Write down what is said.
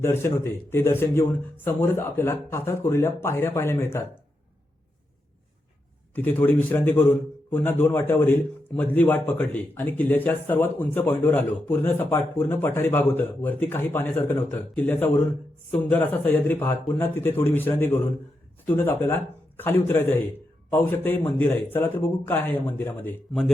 दर्शन होते. ते दर्शन घेऊन समोरच आपल्याला काथात कोरलेल्या पायऱ्या पाहायला मिळतात. तिथे थोडी विश्रांती करून पुन्हा दोन वाट्यावरील मधली वाट पकडली आणि किल्ल्याच्या सर्वात उंच पॉईंटवर आलो. पूर्ण सपाट, पूर्ण पठारी भाग होतं. वरती काही पाहण्यासारखं नव्हतं. किल्ल्याचा वरून सुंदर असा सह्याद्री पाहत पुन्हा तिथे थोडी विश्रांती करून तिथूनच आपल्याला खाली उतरायचं आहे. पाहू शकता, हे मंदिर आहे. चला तर बघू काय आहे या मंदिरामध्ये. मंदिर.